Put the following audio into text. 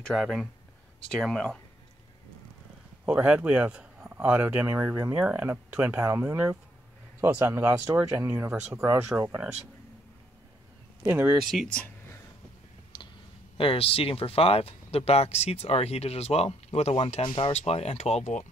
Driving steering wheel. Overhead we have auto dimming rearview mirror and a twin panel moonroof, as well as sunglass storage and universal garage door openers. In the rear seats, there's seating for 5. The back seats are heated as well, with a 110 power supply and 12 volt.